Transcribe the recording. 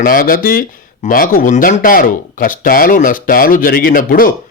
శరణాగతి మాకు ఉందంటారు. కష్టాలు నష్టాలు జరిగినప్పుడు